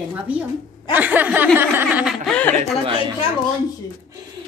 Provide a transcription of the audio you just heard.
Um avião. Ela quer ir pra longe.